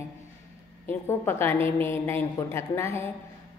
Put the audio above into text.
इनको पकाने में ना इनको ढकना है।